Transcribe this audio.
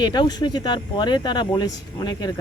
এটাও শুনেছি তারপরে তারা বলেছে অনেকের।